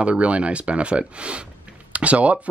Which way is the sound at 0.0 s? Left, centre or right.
Right.